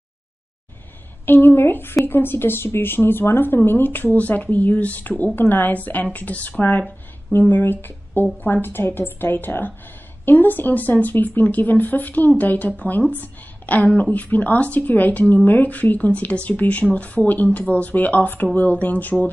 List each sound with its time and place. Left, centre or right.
1.2 s a woman's voice: left